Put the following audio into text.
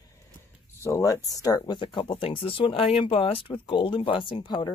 So let's start with a couple things. This one I embossed with gold embossing powder.